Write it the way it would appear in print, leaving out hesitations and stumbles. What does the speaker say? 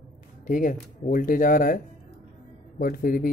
ठीक है, वोल्टेज आ रहा है बट फिर भी।